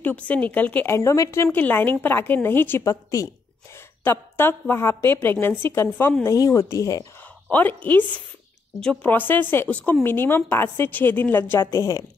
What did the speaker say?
Tube से निकल के एंडोमेट्रियम की लाइनिंग पर आके नहीं चिपकती, तब तक वहाँ पे प्रेगनेंसी कंफर्म नहीं होती है। और इस जो प्रोसेस है उसको मिनिमम 5 से 6 दिन लग जाते हैं।